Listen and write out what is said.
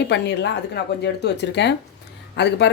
பண்ணிடலாம். அதுக்கு நான் கொஞ்சம் எடுத்து வச்சுருக்கேன். அதுக்கு பாருங்க.